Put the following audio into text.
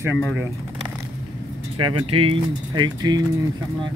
December the 17, 18, something like